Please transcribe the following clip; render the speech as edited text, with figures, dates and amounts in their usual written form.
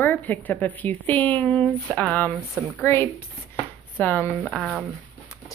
Picked up a few things, some grapes, some